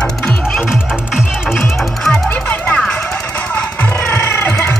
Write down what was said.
DJ Shivji Hatipata.